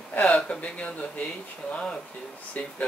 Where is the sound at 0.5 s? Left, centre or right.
Left.